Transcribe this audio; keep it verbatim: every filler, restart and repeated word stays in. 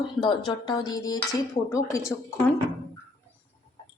জলটাও দিয়ে দিয়েছি, ফুটুক কিছুক্ষণ।